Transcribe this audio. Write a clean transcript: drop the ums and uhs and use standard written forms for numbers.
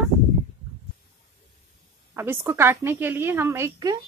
अब इसको काटने के लिए हम एक